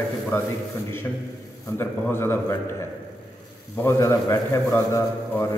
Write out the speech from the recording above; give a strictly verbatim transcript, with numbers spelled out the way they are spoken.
कि बुरादे की कंडीशन अंदर बहुत ज़्यादा वेट है, बहुत ज़्यादा वेट है बुरादा और।